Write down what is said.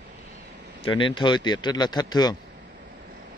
Cho nên thời tiết rất là thất thường.